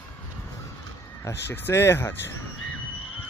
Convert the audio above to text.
Aż się chce jechać.